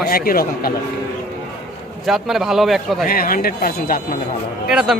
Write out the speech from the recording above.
একই রকম কালার। জাত মানে ভালো হবে এক কথায়। হ্যাঁ, 100% জাত মানে ভালো হবে। এটার দাম।